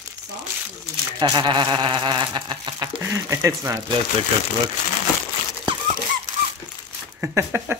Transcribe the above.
Sauce is in there. It's not just a cookbook.